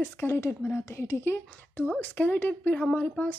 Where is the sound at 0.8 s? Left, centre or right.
Left.